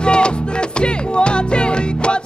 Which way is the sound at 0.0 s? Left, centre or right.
Left.